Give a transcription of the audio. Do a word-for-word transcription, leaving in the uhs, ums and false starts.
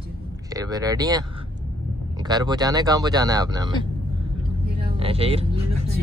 शेर भाई रेडी हैं? घर पहुँचाना है, कहाँ पहुँचाना है आपने हमें? शेर?